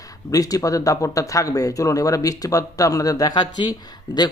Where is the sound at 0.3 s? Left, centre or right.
Left.